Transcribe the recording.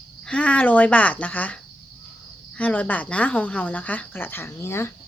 500 บาทนะคะ500 บาทนะฮองเฮานะคะ กระถางนี้นะ